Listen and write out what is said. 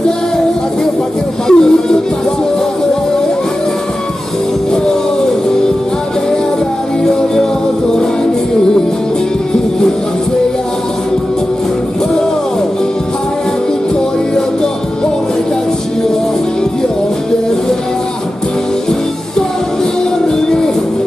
雨上がりの夜空に吹く風が早く来いよと俺たちを呼んでる。こんな夜に。